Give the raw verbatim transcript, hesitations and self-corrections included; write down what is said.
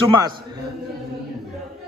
Mas.